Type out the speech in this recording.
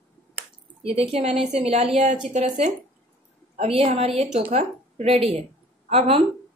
ये देखिए मैंने इसे मिला लिया है अच्छी तरह से। अब ये हमारी ये चोखा रेडी है। अब हम